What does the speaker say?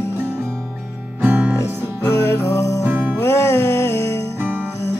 It's the bird on wing.